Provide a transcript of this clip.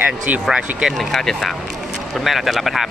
G Fried Chicken 1973 คุณแม่เราจะรับประทาน